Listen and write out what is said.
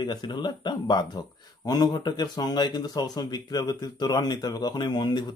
Acid হলো একটা বাধক। অনুঘটকের সংজ্ঞায় কিন্তু সবসময় বিক্রিয়ার গতি ত্বরান্বিত হবে, কখনোই মন্দীভূত।